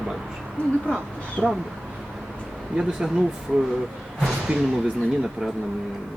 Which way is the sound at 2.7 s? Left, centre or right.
Centre.